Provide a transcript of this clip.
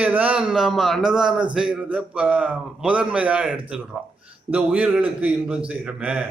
தான் நாம் அன்னதானம் செய்கிறத முதன்மையாக எடுத்துக்கிடுறோம். இந்த உயிர்களுக்கு இன்பம் செய்கிறோமே.